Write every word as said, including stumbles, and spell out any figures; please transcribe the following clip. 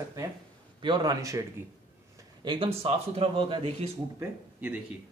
सकते हैं प्योर रानी शेड की, एकदम साफ सुथरा वर्क है। देखिए सूट पे, ये देखिए।